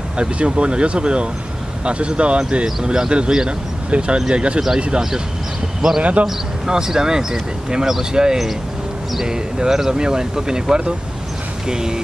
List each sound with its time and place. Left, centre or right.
0.2 s speech: right
3.9 s speech: right
5.8 s a man's voice: centre